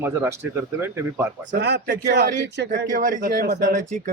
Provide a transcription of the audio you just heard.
माझं राष्ट्रीय कर्तव्य आहे आणि ते मी पार पाडणार. टक्केवारी जी आहे मतदानाची.